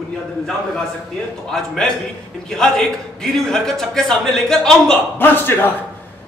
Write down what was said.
बुनियाद इल्जाम लगा सकती हैं, तो आज मैं भी इनकी हर एक गिरी हुई हरकत सबके सामने लेकर आऊंगा। बस चिराग।